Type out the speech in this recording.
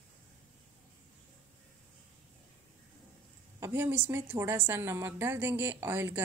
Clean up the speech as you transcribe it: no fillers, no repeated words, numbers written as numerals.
अभी हम इसमें थोड़ा सा नमक डाल देंगे। ऑयल।